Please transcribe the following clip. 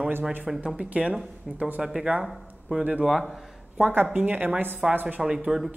É um smartphone tão pequeno, então você vai pegar, põe o dedo lá. Com a capinha é mais fácil achar o leitor do